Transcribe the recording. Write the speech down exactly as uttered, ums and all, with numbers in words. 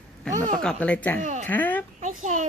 อ่ะมาประกอบกันเลยจ้ะครับ ไม่ใช่